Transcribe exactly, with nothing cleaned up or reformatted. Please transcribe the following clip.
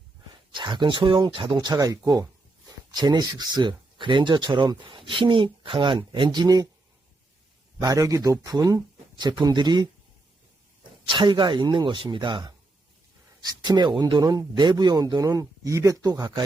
작은 소형 자동차가 있고 제네시스, 그랜저처럼 힘이 강한 엔진이 마력이 높은 제품들이 차이가 있는 것입니다. 스팀의 온도는, 내부의 온도는 이백 도 가까이.